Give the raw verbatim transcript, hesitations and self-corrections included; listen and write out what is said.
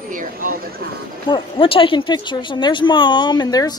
Here all the time. We're, we're taking pictures, and there's Mom, and there's